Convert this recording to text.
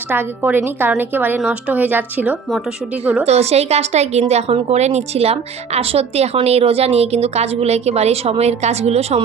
আগে করে নিই, কারণ একেবারে নষ্ট হয়ে যাচ্ছিল মটরশুঁটিগুলো। তো সেই কাজটাই কিন্তু এখন করে নিচ্ছিলাম। আর সত্যি এখন এই রোজা নিয়ে কিন্তু কাজগুলো একেবারে সময়ের কাজগুলো।